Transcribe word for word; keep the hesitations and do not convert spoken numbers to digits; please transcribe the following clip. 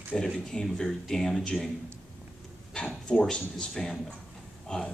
That it became a very damaging force in his family. Uh,